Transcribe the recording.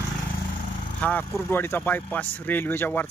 हा कुर्डवाडीचा बायपास रेल्वेच्या वर.